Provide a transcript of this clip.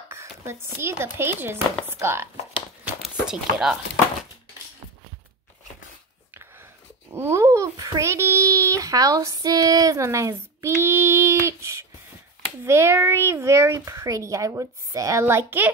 Let's see the pages it's got. Let's take it off. Ooh, pretty houses, a nice beach. Very, very pretty, I would say. I like it.